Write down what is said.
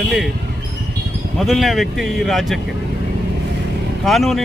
ಮೊದಲನೇ ವ್ಯಕ್ತಿ ಈ ರಾಜ್ಯಕ್ಕೆ. ಕಾನೂನಿನ.